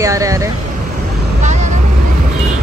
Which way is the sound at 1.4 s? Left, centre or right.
Right.